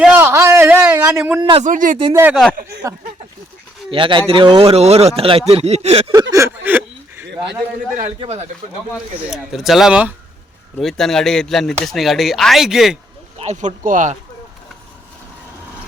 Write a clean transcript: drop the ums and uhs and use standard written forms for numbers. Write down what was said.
आणि मुन्ना सुजित इंदेकर. या काहीतरी ओव्हर ओव्हर होता काहीतरी. तर चला मग, रोहितान गाडी घेतला, नितेशने गाडी. आय घे, काय फटको हा.